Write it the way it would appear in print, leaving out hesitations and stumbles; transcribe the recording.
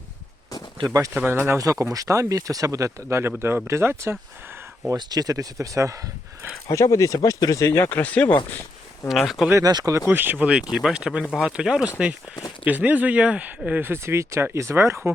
Тут, бачите, вона на високому штамбі, це все буде далі буде обрізатися. Ось, чиститися це все. Хоча б дивіться, бачите, друзі, як красиво, коли, знаєш, коли кущ великий. Бачите, він багатоярусний, і знизу є суцвіття, і зверху.